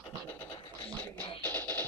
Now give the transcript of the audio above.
Nee.